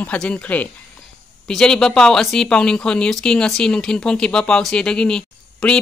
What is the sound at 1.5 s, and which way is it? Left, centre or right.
Speech, centre.